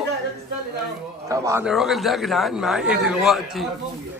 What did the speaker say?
طبعا الراجل ده يا جدعان معاه إيه دلوقتي؟